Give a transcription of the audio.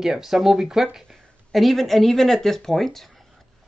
Give. Some will be quick, and even at this point,